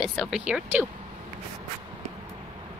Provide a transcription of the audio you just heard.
Over here too.